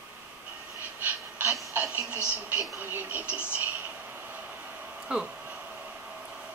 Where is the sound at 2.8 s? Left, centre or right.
Right.